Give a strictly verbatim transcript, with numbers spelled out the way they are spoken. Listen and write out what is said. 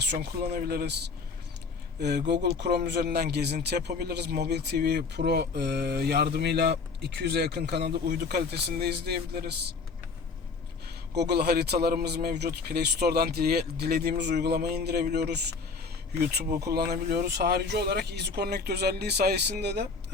Kullanabiliriz. Ee, Google Chrome üzerinden gezinti yapabiliriz. Mobil T V Pro e, yardımıyla iki yüze yakın kanalı uydu kalitesinde izleyebiliriz. Google haritalarımız mevcut. Play Store'dan dilediğimiz uygulamayı indirebiliyoruz. YouTube'u kullanabiliyoruz. Harici olarak Easy Connect özelliği sayesinde de.